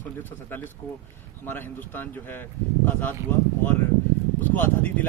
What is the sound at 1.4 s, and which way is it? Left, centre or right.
A man's voice, left.